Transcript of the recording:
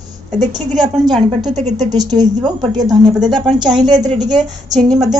ଦେଖିକିରି ଆପଣ ଜାଣିପାରୁଥିବେ ତ କେତେ ଟେଷ୍ଟି ହେଇଥିବ। ଉପରେ ଟିକେ ଧନିଆ ପତ୍ର, ଆପଣ ଚାହିଁଲେ ଏଥିରେ ଟିକେ ଚିନି ମଧ୍ୟ।